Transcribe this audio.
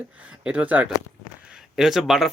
এটা হচ্ছে আরেকটা, এটা হচ্ছে বাটার।